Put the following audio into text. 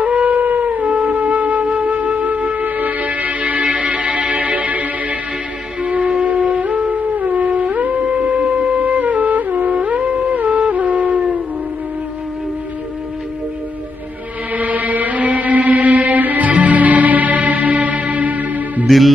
दिल।